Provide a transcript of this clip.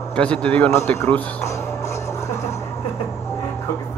Casi te digo no te cruces.